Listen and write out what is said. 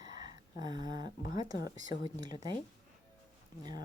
Багато сьогодні людей.